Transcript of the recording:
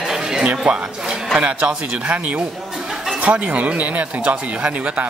เนียบกว่า ขนาดจอ 4.5 นิ้ว ข้อดีของรุ่นนี้เนี่ยถึงจอ 4.5 นิ้วก็ตาม